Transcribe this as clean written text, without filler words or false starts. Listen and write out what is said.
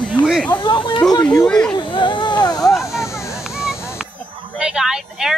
You in? Movie, you in? Hey guys,